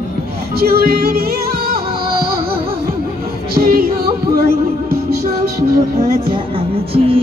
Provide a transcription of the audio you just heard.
旧日的爱，只有挥手说再见。